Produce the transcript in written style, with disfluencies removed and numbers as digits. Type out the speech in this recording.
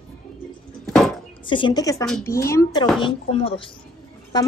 Se siente que están bien, pero bien cómodos.